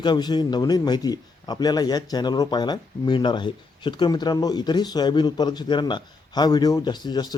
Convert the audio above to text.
पिकाविषयी नवनवीन माहिती आपल्याला या चॅनलवर पाहायला मिळणार आहे. शेतकरी मित्रांनो, इतरही सोयाबीन उत्पादक शेतकऱ्यांना हा व्हिडिओ जास्तीत जास्त.